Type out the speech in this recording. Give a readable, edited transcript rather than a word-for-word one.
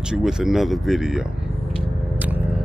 You with another video.